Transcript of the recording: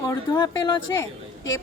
અડધો આપેલો છે તે.